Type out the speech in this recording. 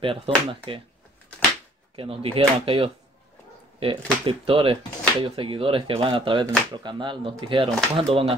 Personas que nos dijeron, aquellos suscriptores, aquellos seguidores que van a través de nuestro canal, nos dijeron cuándo van a